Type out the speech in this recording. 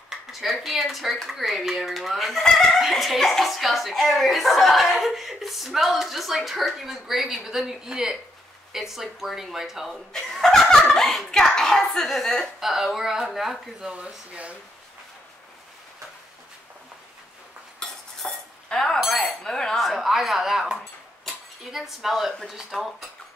Turkey and turkey gravy, everyone. It tastes disgusting. It smells just like turkey with gravy, but then you eat it, it's like burning my tongue. It's got acid in it. Uh-oh, we're out of napkins almost again. All right, moving on. So I got that one. You can smell it, but just don't.